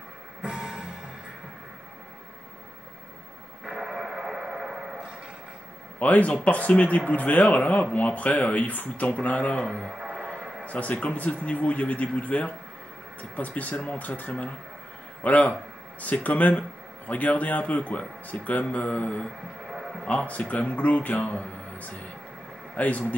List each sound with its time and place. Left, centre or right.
0.4 s music: centre
3.6 s radio: centre
5.9 s speech: left
9.8 s a sound: centre
10.6 s speech: left
19.7 s a sound: centre
20.1 s speech: left